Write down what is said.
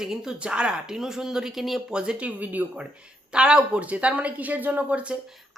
কিন্তু যারা টিনু সুন্দরীকে নিয়ে পজিটিভ ভিডিও করে তারাও করছে। তার মানে কিসের জন্য করছে?